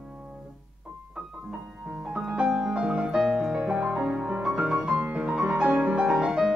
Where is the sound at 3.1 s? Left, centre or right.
Centre.